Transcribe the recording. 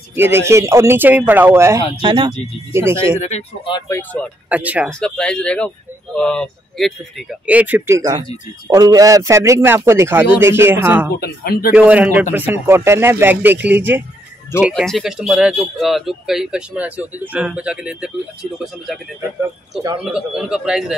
ये देखिए, और नीचे भी पड़ा हुआ है, है ना? जी। ये देखिए। रहेगा 108 बाई 108। अच्छा। इसका प्राइस रहेगा 850 का। 850 का। जी। और फैब्रिक मैं आपको दिखा दूं, देखिए, हाँ, pure 100% cotton है। बैग देख लीजिए। जो अच्छे कस्टमर है, जो कई कस्टमर ऐसे होते हैं जो शोरूम पे जाके लेते हैं, कोई अच्छी लोकेशन पे जाके लेते हैं, तो उनका प्राइस।